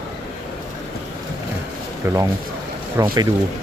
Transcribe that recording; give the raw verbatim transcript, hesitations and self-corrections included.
เดี๋ยวลอง ลองไปดู